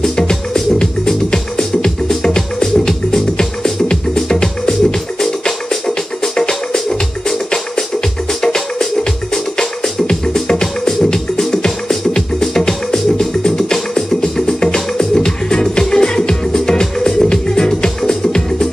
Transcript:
(no speech)